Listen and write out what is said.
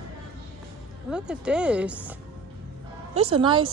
Look at this. It's a nice